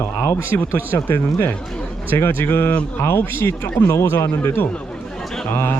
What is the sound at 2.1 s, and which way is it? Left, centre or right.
Speech, left.